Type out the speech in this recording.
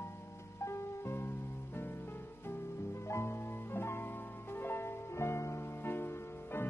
(no speech)